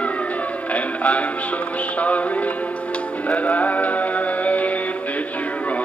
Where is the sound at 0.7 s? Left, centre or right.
Left.